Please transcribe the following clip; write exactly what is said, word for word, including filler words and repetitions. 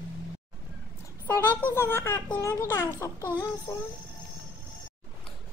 Soda की जगह आप इनो भी डाल सकते हैं इसमें।